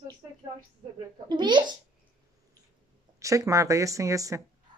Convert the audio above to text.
Bir. Çekme Arda, yesin yesin.